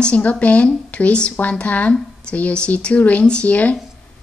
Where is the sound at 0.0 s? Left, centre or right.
Left.